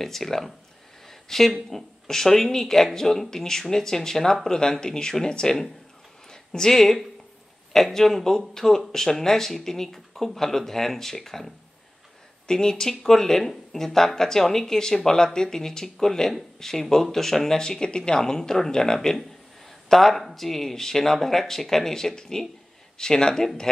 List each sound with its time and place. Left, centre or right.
0.0 s speech: centre
18.9 s a man's voice: centre